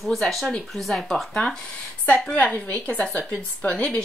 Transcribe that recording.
Vos achats les plus importants, ça peut arriver que ça soit plus disponible.